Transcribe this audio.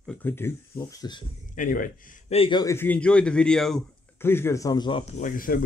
But could do lobsters. Anyway, there you go. If you enjoyed the video, please give it a thumbs up. Like I said,